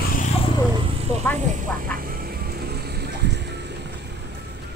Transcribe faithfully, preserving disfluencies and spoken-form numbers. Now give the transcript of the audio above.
เข้าไปดูตัวบ้านกันเลยดีกว่าค่ะ